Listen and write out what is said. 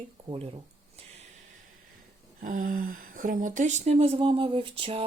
Кольору. Хроматичний ми з вами вивчали.